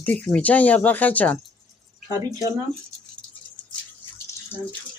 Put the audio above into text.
Dikmeyeceksin ya bakacaksın. Tabii canım. Sen tut.